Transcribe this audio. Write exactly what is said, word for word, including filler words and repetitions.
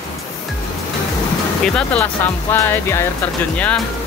Kita telah sampai di air terjunnya.